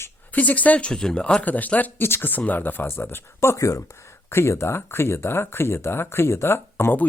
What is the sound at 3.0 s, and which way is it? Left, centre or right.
Speech, left.